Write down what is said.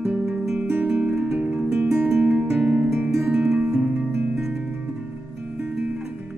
(no speech)